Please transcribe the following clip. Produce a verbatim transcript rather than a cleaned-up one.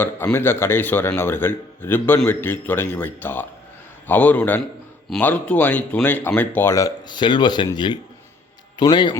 அமிர்த கடேஸ்வரன் அவர்கள் ரிப்பன் வெட்டி தொடங்கி வைத்தார். அவருடன் மருத்துவ அணி துணை அமைப்பாளர் செல்வ செந்தில், துணை.